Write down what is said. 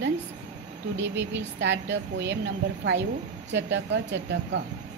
Today we will start the poem number 5, Chataka Chataka.